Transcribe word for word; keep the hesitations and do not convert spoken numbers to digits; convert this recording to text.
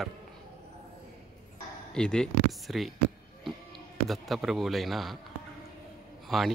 ఇదే శ్రీ దత్తప్రభువులైన మాణిక్.